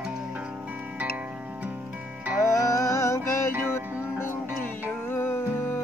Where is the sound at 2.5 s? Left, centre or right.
Left.